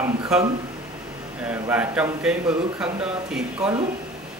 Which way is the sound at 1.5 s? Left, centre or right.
Centre.